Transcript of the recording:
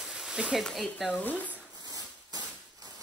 The kids ate those.